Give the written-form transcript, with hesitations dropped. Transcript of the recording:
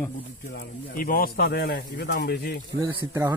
ইবা অস্তা দে না, ইবা দাম বেশি। ইবা চিত্রা।